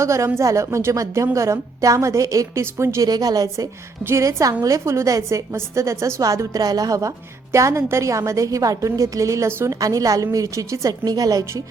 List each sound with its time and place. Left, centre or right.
0.0 s speech: right
3.1 s a woman's voice: right
7.5 s speech: right
9.8 s a woman's voice: right